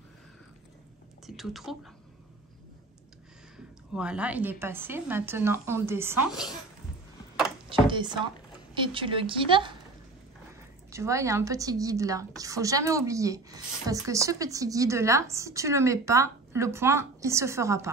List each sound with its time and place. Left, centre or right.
1.2 s speech: centre
3.5 s a woman's voice: centre
7.8 s a woman's voice: centre
10.9 s a woman's voice: centre